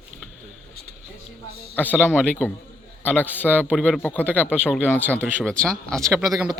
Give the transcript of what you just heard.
আসসালামু আলাইকুম। আল-আকসা পরিবারের পক্ষ থেকে আপনার সকলকে জানাচ্ছি আন্তরিক শুভেচ্ছা। আজকে আপনাদেরকে আমরা